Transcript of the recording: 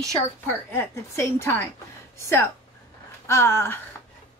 Shark part at the same time. So,